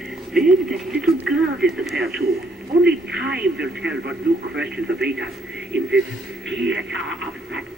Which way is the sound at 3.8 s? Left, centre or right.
Right.